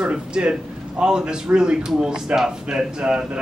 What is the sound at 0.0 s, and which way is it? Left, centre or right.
A man's voice, right.